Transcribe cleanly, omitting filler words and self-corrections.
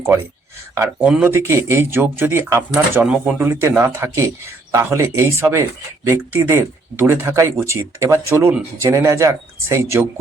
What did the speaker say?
করে। আর অন্যদিকে এই যোগ যদি আপনার জন্মকুণ্ডলিতে না থাকে, তাহলে এইসবের ব্যক্তিদের দূরে থাকাই উচিত। এবার চলুন জেনে নেওয়া যাক সেই যোগ।